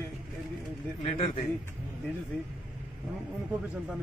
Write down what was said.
Leader थे, उनको भी जनता ने।